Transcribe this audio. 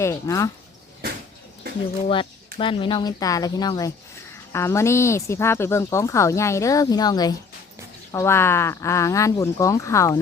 กเนาะ อยู่วัดบ้านแม่น้องมินตาแล้วพี่น้องเลย เมื่อนี้สิพาไปเบิ่งกองเข่าใหญ่เด้อพี่น้องเลย เพราะว่างานบุญกองเข่า